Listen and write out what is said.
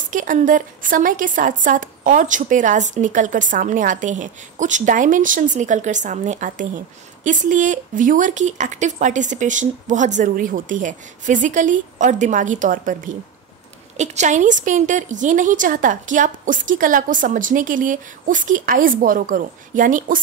उसके अंदर समय के साथ साथ और छुपे राज निकल कर सामने आते हैं, कुछ डायमेंशंस निकल कर सामने आते हैं। इसलिए व्यूअर की एक्टिव पार्टिसिपेशन बहुत ज़रूरी होती है, फिजिकली और दिमागी तौर पर भी। एक चाइनीज़ पेंटर ये नहीं चाहता कि आप उसकी कला को समझने के लिए उसकी आईज बोरो करो, यानी उस।